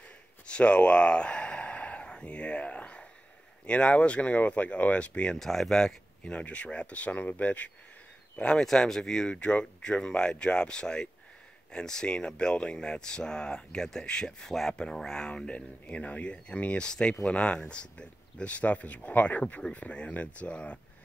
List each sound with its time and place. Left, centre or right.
0.5 s a sound: left
3.6 s speech: left
5.4 s speech: centre
6.3 s speech: left
8.6 s speech: centre